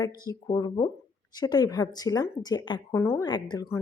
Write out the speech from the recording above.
কি করব সেটাই ভাবছিলাম যে এখনও 1-1.5 ঘন্টা।